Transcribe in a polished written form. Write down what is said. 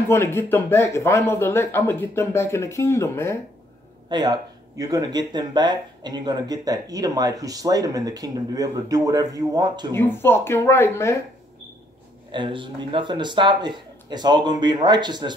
Going to get them back. If I'm of the elect, I'm going to get them back in the kingdom, man. Hey, you're going to get them back, and you're going to get that Edomite who slayed him in the kingdom to be able to do whatever you want to him. You fucking right, man. And there's going to be nothing to stop me. It's all going to be in righteousness.